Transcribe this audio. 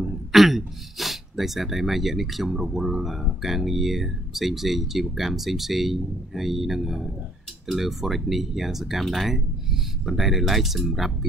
ដោយសារតែមួយរយៈនេះខ្ញុំរវល់ការងារផ្សេងផ្សេងអាជីវកម្មផ្សេងផ្សេងហើយនឹងទៅលើ Forex នេះយ៉ាងសកម្មដែរប៉ុន្តែដោយឡែកសម្រាប់។